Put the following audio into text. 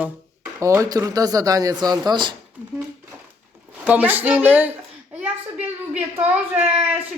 Oj, trudne zadanie, co, Antoś? Pomyślimy. Ja sobie lubię to, że się